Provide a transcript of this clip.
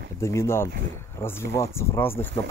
Доминанты, развиваться в разных